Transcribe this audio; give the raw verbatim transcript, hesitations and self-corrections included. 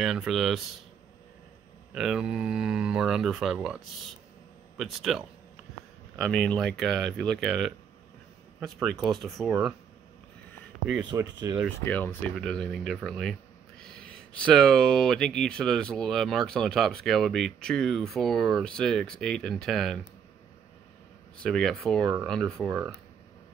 For this, and we're under five watts, but still, I mean, like, uh, if you look at it, that's pretty close to four. We can switch to the other scale and see if it does anything differently. So I think each of those uh, marks on the top scale would be two, four, six, eight, and ten. So we got four, under four.